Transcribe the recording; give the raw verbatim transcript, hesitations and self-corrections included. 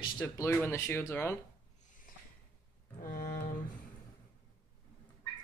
To blue when the shields are on. Um,